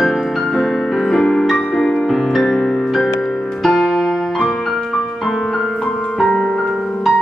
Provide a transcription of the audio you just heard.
(no speech)